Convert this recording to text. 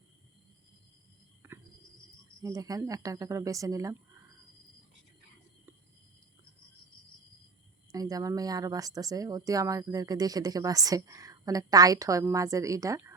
এই দেখেন একটা একটা করে বেছে নিলাম। এই যে আমার মেয়ে আরও বাঁচতেছে, ওতেও আমাদেরকে দেখে দেখে বাঁচছে। অনেক টাইট হয় মাঝের ইটা।